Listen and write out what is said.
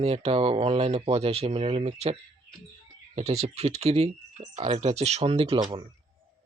একটা অনলাইনে পাওয়া যায় সেই মিনারেল মিক্সচার। এটা হচ্ছে ফিটকিরি আর এটা হচ্ছে সন্ধিক লবণ।